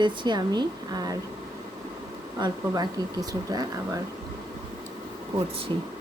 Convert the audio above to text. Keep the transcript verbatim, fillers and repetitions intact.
আমি, আর অল্প বাকি কিছুটা আবার করছি।